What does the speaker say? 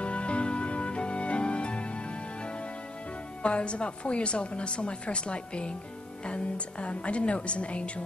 I was about 4 years old when I saw my first light being, and I didn't know it was an angel.